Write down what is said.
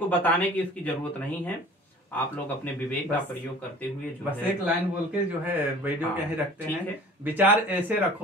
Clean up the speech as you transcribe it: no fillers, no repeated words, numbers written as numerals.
को बताने की उसकी जरूरत नहीं है। आप लोग अपने विवेक का प्रयोग करते हुए जो बस एक लाइन बोल के जो है वीडियो के यहीं रखते हैं। विचार ऐसे रखो।